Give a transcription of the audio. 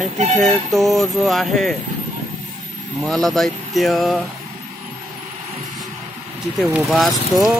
तिथे तो जो आहे मलदैत्य तिथे उभा असतो.